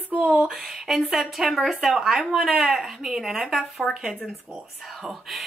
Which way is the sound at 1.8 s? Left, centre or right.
Centre.